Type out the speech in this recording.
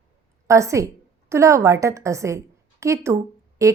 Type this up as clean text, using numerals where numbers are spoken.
असे तुला वाटत असेल की तू.